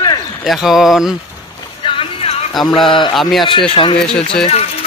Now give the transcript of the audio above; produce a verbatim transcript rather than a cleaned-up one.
এখন আমরা আমি আসছে, সঙ্গে এসেছে।